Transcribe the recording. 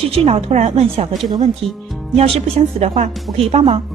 是智脑突然问小何这个问题，你要是不想死的话，我可以帮忙。